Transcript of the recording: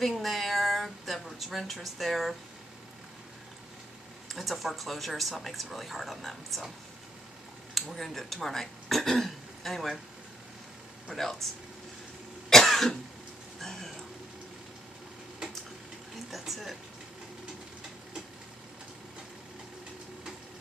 There, there was renters there. It's a foreclosure, so it makes it really hard on them. So we're going to do it tomorrow night. Anyway, what else? I think that's it.